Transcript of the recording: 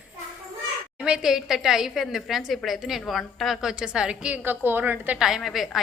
Time అయితే 8:30 అయిపోయింది friends. ఇప్పుడైతే నేను వంటకు వచ్చేసరికి ఇంకా కూర వండితే టైం.